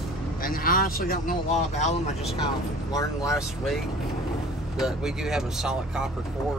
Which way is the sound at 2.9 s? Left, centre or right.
Centre.